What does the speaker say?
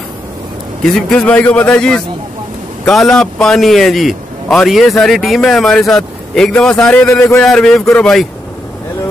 किस भाई को पता है जी? काला पानी है जी। और ये सारी टीम है हमारे साथ। एक दफा सारे इधर देखो यार, वेव करो भाई।